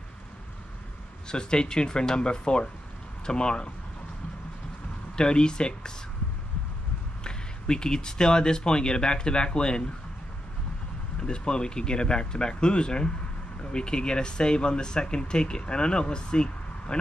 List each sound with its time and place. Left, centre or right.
1.3 s speech: left
5.1 s speech: left
7.2 s speech: left
11.1 s speech: left